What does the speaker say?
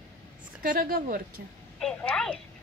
Скороговорки. Ты знаешь.